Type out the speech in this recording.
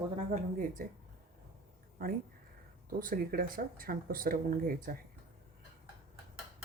साबुदाणा घालून घ्यायचा आहे आणि तो सगळीकडे असा छान पसरवून घ्यायचा आहे.